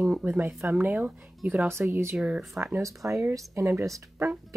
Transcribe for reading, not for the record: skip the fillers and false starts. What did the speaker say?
With my thumbnail, you could also use your flat nose pliers, and I'm just